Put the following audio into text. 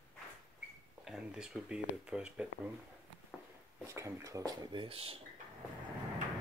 And this would be the first bedroom. It can be closed like this.